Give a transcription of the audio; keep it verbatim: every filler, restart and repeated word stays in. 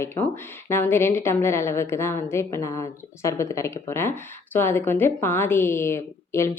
கிடைக்கும். நான் வந்து ரெண்டு டம்ளர் அளவுக்கு தான் வந்து இப்போ நான் சர்பத்து கரைக்க போகிறேன். ஸோ அதுக்கு வந்து பாதி எலுமிச்சை.